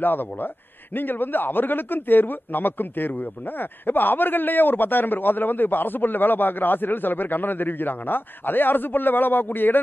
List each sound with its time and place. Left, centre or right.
0.0 s a man's voice: left